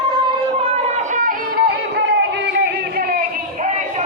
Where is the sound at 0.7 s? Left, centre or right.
Right.